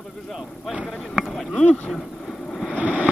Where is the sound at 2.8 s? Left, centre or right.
Right.